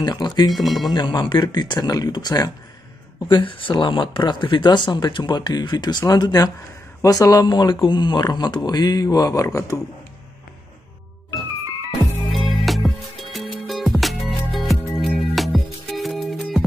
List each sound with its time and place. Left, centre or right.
0.0 s speech: left
0.5 s speech: centre
0.8 s speech: left
3.3 s speech: left
7.0 s speech: left
12.3 s music: centre